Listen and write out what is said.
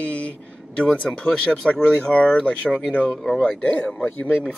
Doing some push-ups like really hard, like showing, you know, or like, damn, like you made me